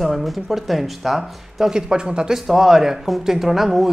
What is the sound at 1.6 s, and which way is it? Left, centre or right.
Speech, centre.